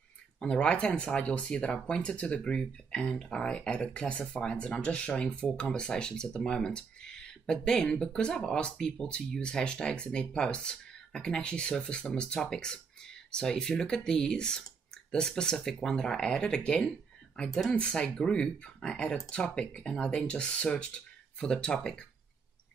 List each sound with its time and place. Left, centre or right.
0.4 s speech: centre